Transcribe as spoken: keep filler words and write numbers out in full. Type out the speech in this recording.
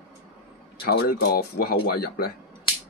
炒呢個虎口位入咧。